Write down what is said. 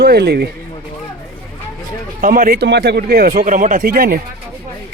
જોઈ લેવી. અમારે એ તો માથાકૂટ ગઈ, છોકરા મોટા થઈ જાય ને.